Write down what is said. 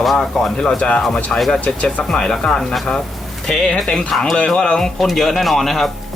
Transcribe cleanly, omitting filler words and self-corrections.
ว่าก่อนที่เราจะเอามาใช้ก็เช็ดๆสักหน่อยละกันนะครับ เทให้เต็มถังเลยเพราะว่าเราต้องพ่นเยอะแน่นอนนะครับ